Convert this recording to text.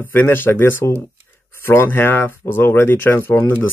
Finished, like this whole front half was already transformed into